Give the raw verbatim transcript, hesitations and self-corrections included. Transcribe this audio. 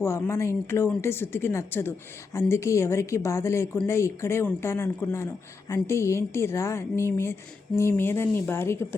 మన ఇంట్లో ఉంటే శృతికి నచ్చదు. అందుకే ఎవరికీ బాధ లేకుండా ఇక్కడే ఉంటాననుకున్నాను. అంటే ఏంటి రా, నీ మీ నీ మీద నీ భార్యకి.